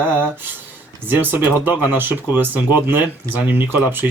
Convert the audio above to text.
Zjem sobie hot doga na szybko, bo jestem głodny, zanim Nikola przyjdzie.